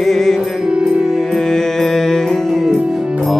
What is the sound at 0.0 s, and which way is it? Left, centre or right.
Music, centre.